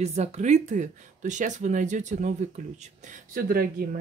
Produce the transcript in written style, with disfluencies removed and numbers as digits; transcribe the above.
Закрыты, то сейчас вы найдете новый ключ. Все, дорогие мои.